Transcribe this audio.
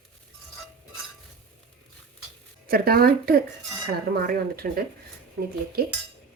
ചെറുതായിട്ട് കളർ മാറി വന്നിട്ടുണ്ട്. ഇനി ഇതിലേക്ക്